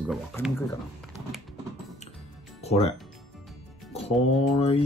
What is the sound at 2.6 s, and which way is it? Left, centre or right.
Music, centre.